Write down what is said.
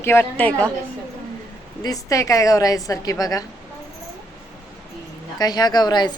वाटतंय का? दिसतंय काय गौराईसारखी बघा का ह्या गौराई?